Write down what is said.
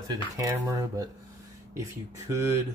Through the camera, but if you could